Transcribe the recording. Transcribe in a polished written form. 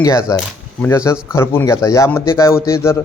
घ्यायचा आहे, म्हणजे असंच खरपून घ्यायचा आहे. यामध्ये काय होते, जर